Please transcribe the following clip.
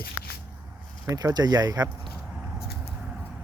เม็ดเขาจะใหญ่ครับ